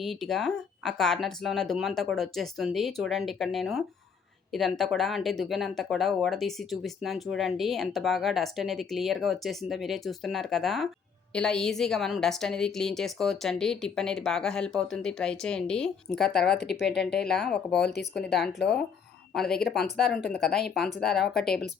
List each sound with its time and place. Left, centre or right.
0.0 s speech: centre
16.6 s speech: left
17.2 s speech: centre
19.3 s speech: centre
20.1 s speech: left
20.4 s speech: centre